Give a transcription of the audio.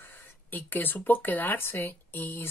y que supo quedarse y